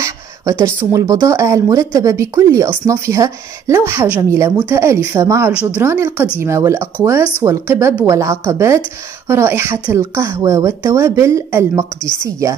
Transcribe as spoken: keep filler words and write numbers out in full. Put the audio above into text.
وترسم البضائع المرتبة بكل أصنافها لوحة جميلة متآلفة مع الجدران القديمة والأقواس والقبب والعقبات، رائحة القهوة والتوابل المقدسية.